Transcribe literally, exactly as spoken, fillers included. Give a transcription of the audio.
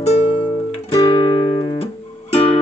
(no speech)